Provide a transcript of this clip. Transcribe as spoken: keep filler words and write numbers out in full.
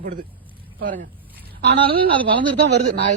பாருங்க. ஆனாலும் அது வளர்ந்துட்டு தான் வருது. நான்.